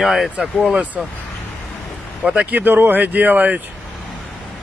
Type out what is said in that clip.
Міняється колесо. Отакі дороги делають.